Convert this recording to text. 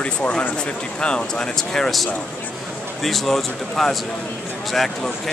3,450 pounds on its carousel. These loads are deposited in the exact location.